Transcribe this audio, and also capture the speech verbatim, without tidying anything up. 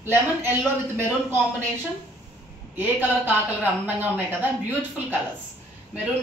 Lemon yellow with maroon combination. A colour కా colour అందంగా ఉన్నాయి కదా, beautiful colours. Maroon.